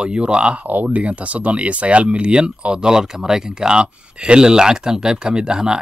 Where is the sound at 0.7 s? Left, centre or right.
Right.